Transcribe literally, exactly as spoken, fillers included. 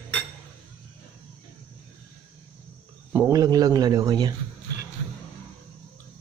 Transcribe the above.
Muỗng lưng lưng là được rồi nha.